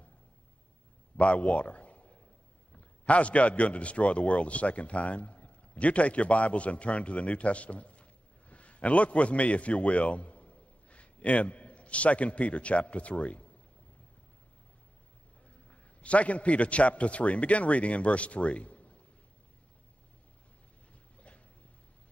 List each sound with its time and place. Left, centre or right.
1.1 s speech: left
3.1 s a man's voice: left
16.0 s a man's voice: left